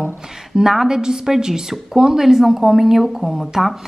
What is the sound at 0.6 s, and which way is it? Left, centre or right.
A woman's voice, centre.